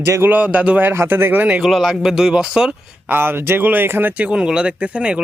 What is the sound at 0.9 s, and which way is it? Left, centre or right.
Speech, right.